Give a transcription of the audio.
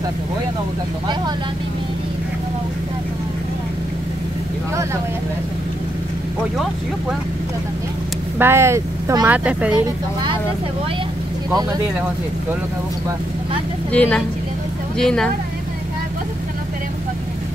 La cebolla, no buscar tomate. Déjalo a mí me dice, no va a gustar, no va a gustar. Yo la voy a hacer. ¿O yo? Sí, yo puedo. Yo también. Vaya, tomates pedir. Tomate, cebolla, chile. ¿Cómo me dices, José? Todo lo que voy a ocupar. Tomate, cebolla, Gina. Chile dulce. Gina. Cada cosa porque no queremos para que.